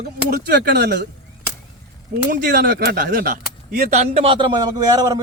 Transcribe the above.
നമുക്ക് മുറിച്ച് വെക്കാണ് നല്ലത്. പൂൺ ചെയ്താണ് വെക്കണം കേട്ടോ. ഇത് കണ്ടാ, ഈ തണ്ട് മാത്രം മതി നമുക്ക് വേറെ പറമ്പ്.